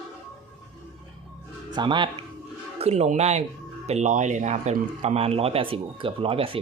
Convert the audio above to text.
สามารถ ขึ้นลงได้เป็นร้อยเลยนะครับ เป็นประมาณ180เกือบ180